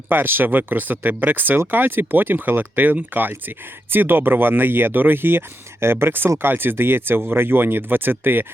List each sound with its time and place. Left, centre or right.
0.1 s speech: right